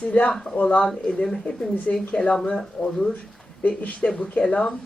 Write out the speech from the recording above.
Silah olan ilim hepimizin kelamı olur ve işte bu kelam.